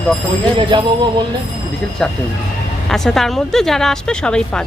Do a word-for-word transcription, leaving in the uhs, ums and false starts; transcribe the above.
দশটা থেকে যাবো গো বললে? বিকেল চারটে অবধি। আচ্ছা, তার মধ্যে যারা আসবে সবাই পাবে।